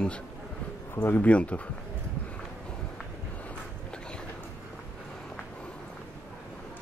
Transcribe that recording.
Из фрагментов.